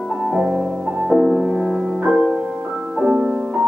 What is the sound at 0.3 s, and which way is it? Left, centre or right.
Music, centre.